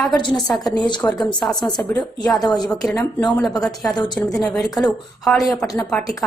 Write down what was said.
నాగార్జున సాగర్ నియోజకవర్గం శాసనసభ్యుడు యాదవ యువకిరణం నోముల భగత్ యాదవ్ జన్మదిన వేడుకలు హాలియా పట్టణ పార్టీ.